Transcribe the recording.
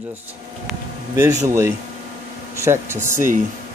Just visually check to see.